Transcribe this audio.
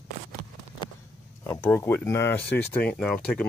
I broke with the 9/16. Now I'm taking